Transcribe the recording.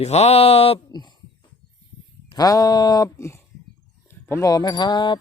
ดีครับ ครับ ผมรอไหมครับ